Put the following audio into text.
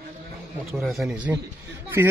موتورها ثاني زين. فيها.